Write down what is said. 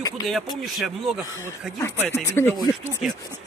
Куда я помню, что я много вот ходил по этой винтовой штуке.